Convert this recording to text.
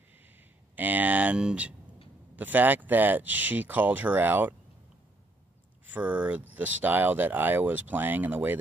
And the fact that she called her out for the style that Io was playing and the way